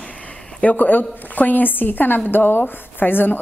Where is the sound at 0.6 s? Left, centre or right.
Left.